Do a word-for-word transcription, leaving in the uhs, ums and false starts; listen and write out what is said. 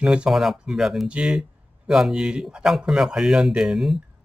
기능성 화장품이라든지 이런 이 화장품에 관련된.